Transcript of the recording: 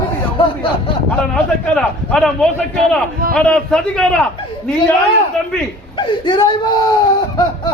அட நாசக்காரா, அட மோசக்காரா, அட சதிகாரா, நீயா என் தம்பி? இறைவா!